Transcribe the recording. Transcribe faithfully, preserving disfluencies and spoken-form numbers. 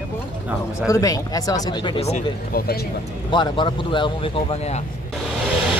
Não, mas tudo bem, essa eu aceito perder, vamos ver. Volta ativa. Bora, bora pro duelo, vamos ver qual vai ganhar.